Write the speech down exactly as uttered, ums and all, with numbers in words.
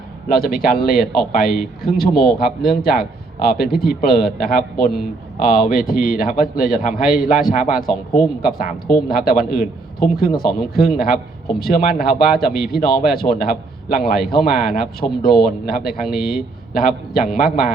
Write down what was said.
เราจะมีการเลทออกไปครึ่งชั่วโมงครับ เนื่องจากเอ่อเป็นพิธีเปิดนะครับบนเอ่อเวทีนะครับ ก็เลยจะทำให้ล่าช้าประมาณสองทุ่มกับสามทุ่มนะครับ แต่วันอื่นทุ่มครึ่งกับสองทุ่มครึ่งนะครับ ผมเชื่อมั่นนะครับว่าจะมีพี่น้องประชาชนนะครับหลั่งไหลเข้ามานะครับชมโดรนนะครับในครั้งนี้นะครับอย่างมากมาย